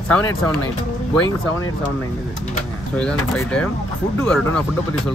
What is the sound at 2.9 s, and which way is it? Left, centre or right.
Speech, centre.